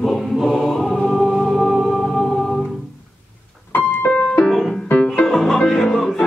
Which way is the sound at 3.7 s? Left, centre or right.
Left.